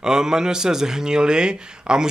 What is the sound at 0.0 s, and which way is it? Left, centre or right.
A man's voice, centre.